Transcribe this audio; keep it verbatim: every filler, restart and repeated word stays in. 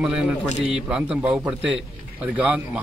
ఈ ప్రాంతం బాగుపడితే మరి గా.